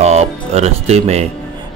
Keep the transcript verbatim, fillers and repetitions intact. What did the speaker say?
आप रास्ते में।